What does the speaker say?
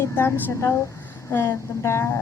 দাম সেটাও তোমরা।